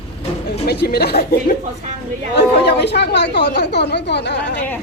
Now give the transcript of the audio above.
เออไม่ชิมไม่ได้ ไม่รู้เขาช่างหรือยัง เออเขายังไม่ช่างวางก่อนวางก่อนวางก่อนอ่ะ